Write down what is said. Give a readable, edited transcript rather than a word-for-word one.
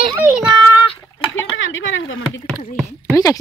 ओंख्रियावनो हालदै बारा होबा माबायदि गोखा जायो।